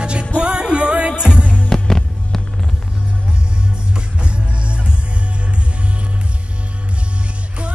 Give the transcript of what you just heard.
One more time.